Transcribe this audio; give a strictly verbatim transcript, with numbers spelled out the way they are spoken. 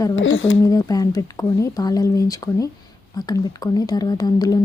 తర్వాత పొయ్యి మీద ప్యాన్ పెట్టుకొని పాలలు వేయించుకొని పక్కన పెట్టుకొని తర్వాత అందులో.